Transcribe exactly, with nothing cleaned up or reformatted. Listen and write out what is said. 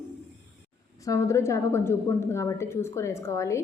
సముద్రం చేప కొంచెం ఉప్పు ఉంటుంది కాబట్టి చూసుకొని వేసుకోవాలి.